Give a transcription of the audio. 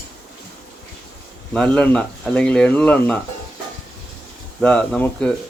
നല്ലെണ്ണ അല്ലെങ്കിൽ എള്ളെണ്ണ ഇതാ നമുക്ക്.